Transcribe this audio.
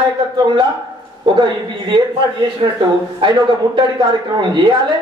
నాయకత్వంలో ఒక ఇది ఏర్పాటు చేసినట్టు ఆయన ఒక ముట్టడి కార్యక్రమం చేయాలి.